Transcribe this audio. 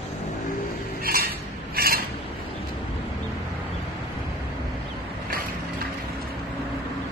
(no speech)